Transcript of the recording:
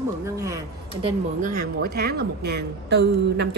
Mượn ngân hàng, and then mượn ngân hàng mỗi tháng là 1.450.